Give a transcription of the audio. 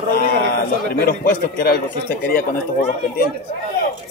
A los primeros puestos, que era algo que usted quería con estos juegos pendientes.